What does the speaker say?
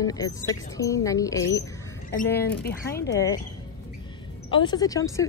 It's $16.98. And then behind it, oh, this is a jumpsuit.